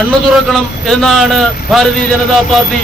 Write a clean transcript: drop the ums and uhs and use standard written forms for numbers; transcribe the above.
കണ്ണു തുറക്കണം എന്നാണ് ഭാരതീയ ജനതാ പാർട്ടി.